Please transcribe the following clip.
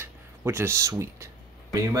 which is sweet. I mean, you might